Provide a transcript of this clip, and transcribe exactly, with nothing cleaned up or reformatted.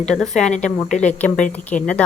ഒന്ന് ഫാനിന്റെ മൂട്ടിൽ വെക്കുമ്പോഴത്തേക്ക് തന്നെ.